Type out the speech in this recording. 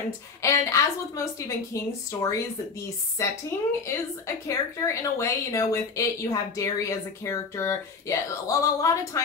And as with most Stephen King stories, the setting is a character in a way. You know, with It, you have Derry as a character. Yeah, a lot of times.